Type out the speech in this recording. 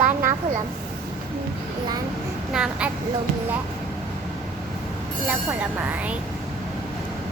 ร้านน้ำอัดลมและผลไม้